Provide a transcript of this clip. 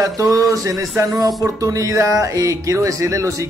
A todos, en esta nueva oportunidad quiero decirles lo siguiente.